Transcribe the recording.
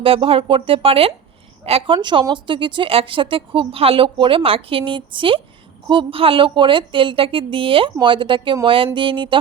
ব্যবহার করতে পারেন। এখন সমস্ত কিছু একসাথে খুব ভালো করে মাখিয়ে নিচ্ছি। খুব ভালো করে তেলটাকে দিয়ে ময়দাটাকে ময়ান দিয়ে নিতে।